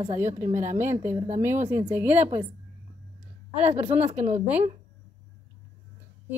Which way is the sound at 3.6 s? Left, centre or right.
Right.